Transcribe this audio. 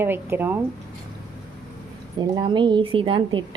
வைக்கிறோம். எல்லாமே ஈஸி தான். திட்டம்.